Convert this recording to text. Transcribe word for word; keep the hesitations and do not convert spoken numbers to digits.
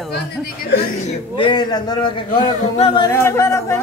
De la Norma que corre con uno.